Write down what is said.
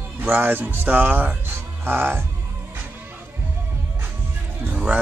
Rising Stars High.